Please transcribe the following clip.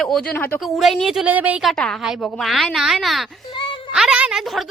ওজন হয়, তোকে উড়াই নিয়ে চলে যাবে এই কাটা। হাই ভগবান, আয় না, আয় না, আরে আয় না, ধর।